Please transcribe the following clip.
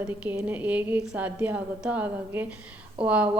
ಅದಕ್ಕೆ ಏನೇ ಹೇಗೇಗೆ ಸಾಧ್ಯ ಆಗುತ್ತೋ ಹಾಗಾಗೆ.